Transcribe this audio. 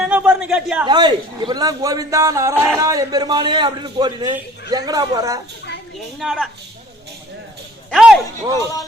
எங்க போறேன்னு கேட்டியா? டேய், இப்படிலாம் கோவிந்தா நாராயணா எம்பெருமானே அப்படின்னு கோடினு எங்கடா போற? என்னடா? ஏய். ஓ.